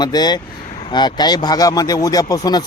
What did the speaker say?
मध्ये काही भागामध्ये उद्यापासूनच.